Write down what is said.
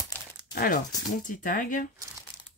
Alors, mon petit tag.